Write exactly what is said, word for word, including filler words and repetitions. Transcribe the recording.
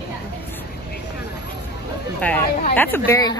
But that's a very